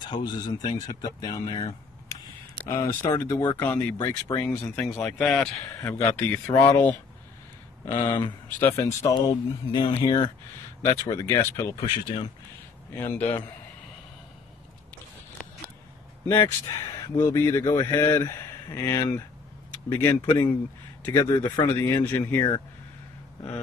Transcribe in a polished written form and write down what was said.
Hoses and things hooked up down there. Started to work on the brake springs and things like that. I've got the throttle stuff installed down here. That's where the gas pedal pushes down. And next will be to go ahead and begin putting together the front of the engine here.